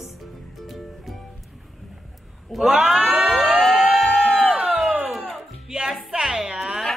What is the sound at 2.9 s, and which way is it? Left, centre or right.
Crowd, right.